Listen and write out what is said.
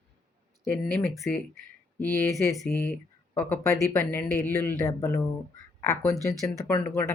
ఇవన్నీ మిక్సీ వేసేసి ఒక 10-12 వెల్లుల్లి రెబ్బలు, ఆ కొంచెం చింతపండు కూడా.